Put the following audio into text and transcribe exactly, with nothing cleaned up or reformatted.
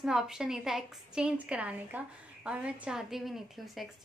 उसमें ऑप्शन नहीं था एक्सचेंज कराने का और मैं चाहती भी नहीं थी उसे एक्सचेंज।